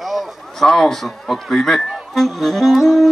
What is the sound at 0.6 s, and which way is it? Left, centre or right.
Speech, centre.